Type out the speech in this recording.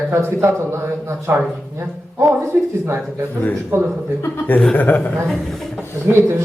Я кажу, твій тато начальник, ні? О, ви звідки знаєте? Я кажу, до школи ходив. Розумієте,